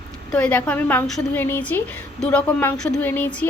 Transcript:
তো এই দেখো আমি মাংস ধুয়ে নিয়েছি, দু রকম মাংস ধুয়ে নিয়েছি।